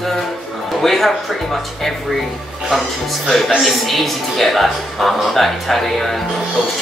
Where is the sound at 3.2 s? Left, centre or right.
Centre.